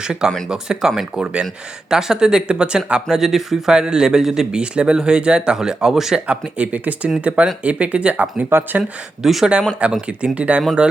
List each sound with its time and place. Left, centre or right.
0.0 s speech: centre
0.3 s speech: centre
0.5 s speech: centre
1.1 s speech: right
3.1 s speech: centre
4.6 s speech: right
6.1 s speech: right
8.4 s speech: right
8.8 s speech: centre
9.8 s speech: right